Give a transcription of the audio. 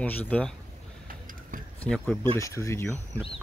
Може да в някое бъдещо видео да